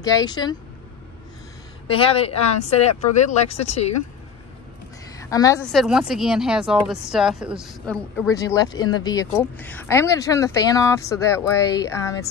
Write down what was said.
Navigation. They have it set up for the Alexa too. As I said, once again, has all the stuff that was originally left in the vehicle. I am going to turn the fan off so that way it's